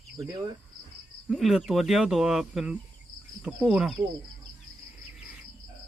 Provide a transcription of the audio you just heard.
ตัวเดียว นี่เหลือตัวเดียว ตัวเป็นตัวปูเนาะ ปู